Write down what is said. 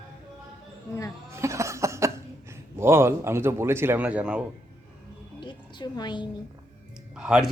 না। বল, আমি তো বলেছিলাম না জানাবো। কিচ্ছু হয়নি। হার।